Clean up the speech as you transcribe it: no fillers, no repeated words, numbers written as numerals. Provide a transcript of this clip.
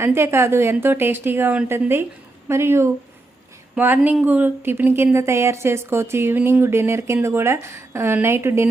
అంతేకాదు ఎంతో టేస్టీగా ఉంటుంది. మరియు మార్నింగ్ టిఫిన్ కింద తయారు చేసుకోవచ్చు, ఈవినింగ్ డిన్నర్ కింద కూడా, నైట్ డిన్నర్.